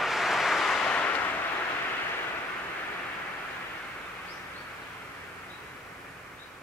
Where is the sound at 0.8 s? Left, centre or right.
Left.